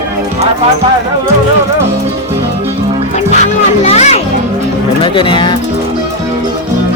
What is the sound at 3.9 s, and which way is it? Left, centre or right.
Music, left.